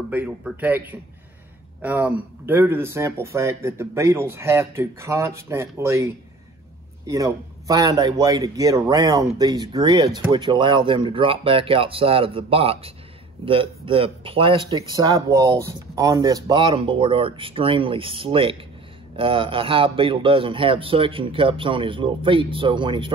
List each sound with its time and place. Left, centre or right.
0.1 s speech: centre